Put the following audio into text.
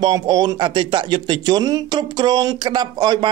បងប្អូនអតីតយុទ្ធជនគ្រប់គ្រងក្តាប់ឲ្យបាន។